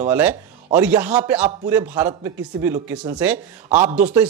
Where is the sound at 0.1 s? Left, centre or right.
Centre.